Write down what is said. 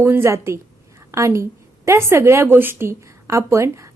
होऊन जाते आणि त्या सगळ्या गोष्टी आपण.